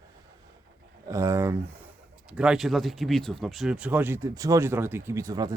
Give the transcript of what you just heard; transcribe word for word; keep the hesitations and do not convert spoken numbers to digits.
Em, grajcie dla tych kibiców. No, przy, przychodzi, przychodzi trochę tych kibiców na ten